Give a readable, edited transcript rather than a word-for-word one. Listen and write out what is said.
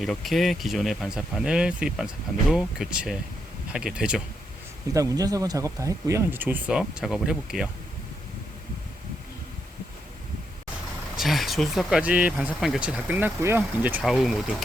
이렇게 기존의 반사판을 수입 반사판으로 교체하게 되죠. 일단 운전석은 작업 다 했고요. 이제 조수석 작업을 해볼게요. 자, 조수석까지 반사판 교체 다 끝났고요. 이제 좌우 모두.